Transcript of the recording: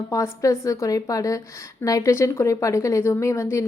Phosphorus குறைபாடு, nitrogen குறைபாடுகள் எதுவுமே வந்து.